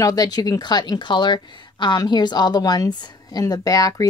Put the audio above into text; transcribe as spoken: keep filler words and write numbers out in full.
Know, that you can cut and color. Um, here's all the ones in the back.